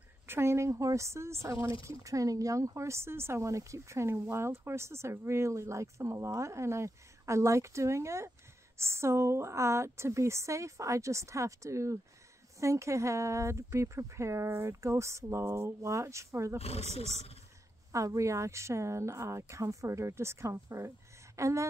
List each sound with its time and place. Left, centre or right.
0.3 s speech: right
17.9 s speech: right